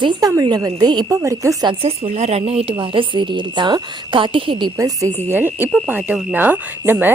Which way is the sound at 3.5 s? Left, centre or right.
Right.